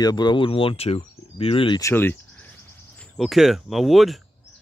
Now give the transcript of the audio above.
But I wouldn't want to. It'd be really chilly. Okay, my wood.